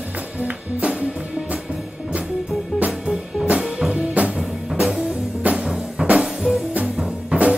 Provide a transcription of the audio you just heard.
(no speech)